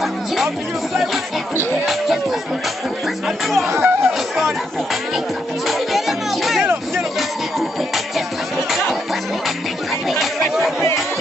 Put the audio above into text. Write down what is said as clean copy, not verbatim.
Oh, you play with it? I knew I was started. Get him, get him.